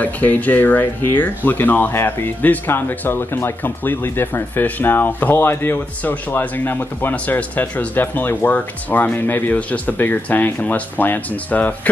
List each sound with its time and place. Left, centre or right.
0.0 s speech: left
1.9 s speech: left